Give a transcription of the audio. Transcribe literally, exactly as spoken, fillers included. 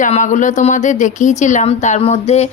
জামাগুলো তোমাদের দেখিয়েছিলাম তার মধ্যে।